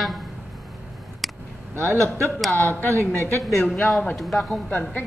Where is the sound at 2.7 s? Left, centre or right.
Left.